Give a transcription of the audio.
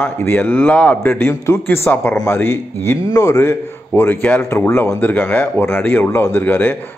இது எல்லா அப்டேட்டையும் தூக்கி சாப்பிட்ற மாதிரி இன்னொரு ஒரு கேரக்டர் உள்ளே வந்திருக்காங்க, ஒரு நடிகர் உள்ளே வந்திருக்காரு.